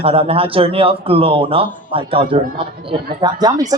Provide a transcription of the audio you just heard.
ของเรานะฮะ Journey of Glow เนาะ by Galderma นั่นเองนะครับย้ำอีกสัก